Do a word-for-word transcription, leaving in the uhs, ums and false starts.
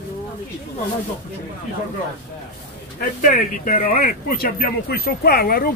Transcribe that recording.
No, non so, sono grossi. È belli però, eh. Poi abbiamo questo qua, guarda.